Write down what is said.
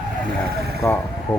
นี่ครับก็คง